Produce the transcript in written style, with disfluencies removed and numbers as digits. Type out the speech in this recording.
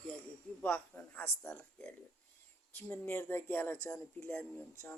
Geliyor. Bir bakın hastalık geliyor. Kimin nerede geleceğini bilemiyorum. Can.